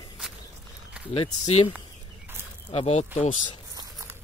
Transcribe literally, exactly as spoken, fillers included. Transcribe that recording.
Let's see about those.